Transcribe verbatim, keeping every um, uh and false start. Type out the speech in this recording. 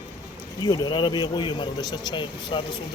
İyi oluyor. Arabaya koyuyorum arkadaşlar. Çay sağda solda.